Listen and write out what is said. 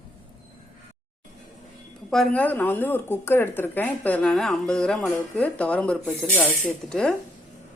இப்போ பாருங்கள், நான் வந்து ஒரு குக்கர் எடுத்திருக்கேன். இப்போ நான் 50 கிராம் அளவுக்கு துவரம்பருப்பு வச்சுருக்கேன். அதை சேர்த்துட்டு.